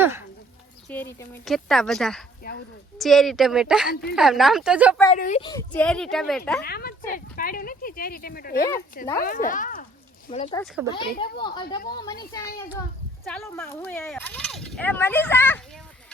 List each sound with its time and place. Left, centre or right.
0.0 s a sound: centre
0.9 s speech: centre
5.1 s speech: left; by 6.6 s centre
6.6 s a woman's voice: left; by 11.8 s centre
13.2 s speech: centre